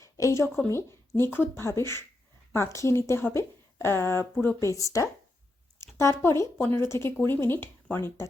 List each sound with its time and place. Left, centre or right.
0.0 s a woman's voice: left
4.6 s a woman's voice: left